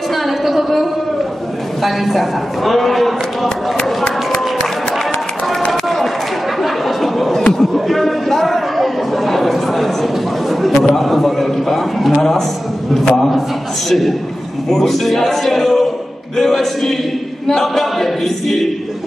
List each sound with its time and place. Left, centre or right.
0.1 s a sound: centre
1.8 s a man's voice: centre
3.4 s a sound: left
5.7 s run: centre
6.6 s a sound: centre
7.5 s chatter: centre
10.9 s a man's voice: centre
12.2 s choir: centre
13.8 s a man's voice: centre
17.5 s choir: centre